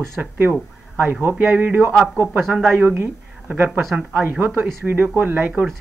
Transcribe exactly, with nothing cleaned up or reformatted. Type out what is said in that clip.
सकते हो। I hope यह वीडियो आपको पसंद आई होगी। अगर पसंद आई हो तो इस वीडियो को लाइक और।